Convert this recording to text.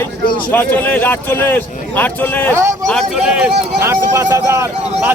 46, 48, 48, 48, 8 5000।